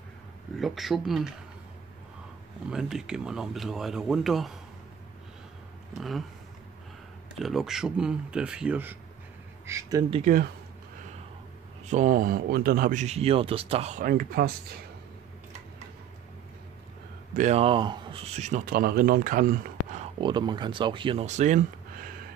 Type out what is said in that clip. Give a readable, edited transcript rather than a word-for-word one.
Lokschuppen. Moment, ich gehe mal noch ein bisschen weiter runter. Ja. Der Lokschuppen, der vierständige. So, und dann habe ich hier das Dach angepasst. Wer sich noch dran erinnern kann, oder man kann es auch hier noch sehen.